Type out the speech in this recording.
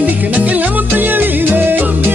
Indígena que en la montaña vive.